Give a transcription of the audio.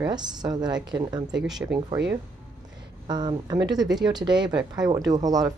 So that I can figure shipping for you. I'm going to do the video today, but I probably won't do a whole lot of